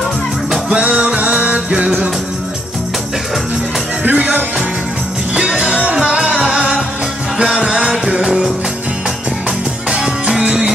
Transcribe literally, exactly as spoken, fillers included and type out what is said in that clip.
My brown-eyed girl. Here we go. You're my brown-eyed girl. Do you